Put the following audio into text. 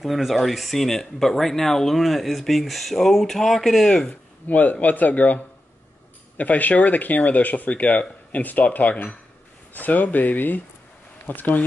Luna's already seen it, but right now Luna is being so talkative. What's up, girl? If I show her the camera though, she'll freak out and stop talking. So, baby, what's going